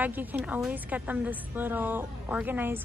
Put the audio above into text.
You can always get them this little organizer.